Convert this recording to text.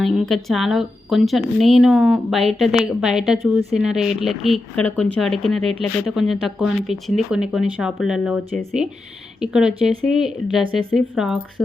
ఇంకా చాలా కొంచెం నేను బయట చూసిన రేట్లకి ఇక్కడ కొంచెం అడిగిన రేట్లకైతే కొంచెం తక్కువ అనిపించింది కొన్ని కొన్ని షాపులలో వచ్చేసి. ఇక్కడ వచ్చేసి డ్రెస్సెస్, ఫ్రాక్స్.